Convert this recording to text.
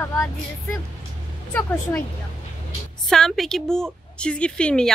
Baba dizisi çok hoşuma gidiyor. Sen peki bu çizgi filmi